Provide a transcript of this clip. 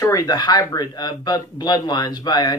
Story, The Hybrid Bloodlines by